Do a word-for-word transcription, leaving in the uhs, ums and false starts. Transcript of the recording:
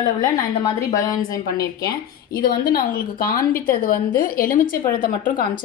அளவில் நான் இந்த மாதிரி பயோ என்சைம் பண்ணியிருக்கேன். இது வந்து நான் உங்களுக்கு காண்பித்தது வந்து எலுமிச்சை பழத்தை மட்டும் காமிச்சிருக்கேன்.